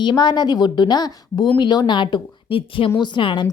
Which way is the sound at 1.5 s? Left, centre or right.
Left.